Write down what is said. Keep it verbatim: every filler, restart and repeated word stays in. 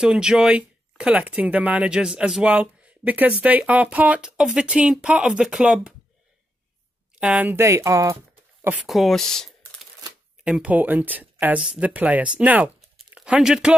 to enjoy collecting the managers as well, because they are part of the team, part of the club, and they are, of course, important as the players. Now, hundred Club.